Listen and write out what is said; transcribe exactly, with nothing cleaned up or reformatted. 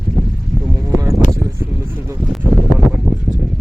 তো মোহনার পাশে বেশ সুন্দর সুন্দর সব দোকানপাট বসেছে।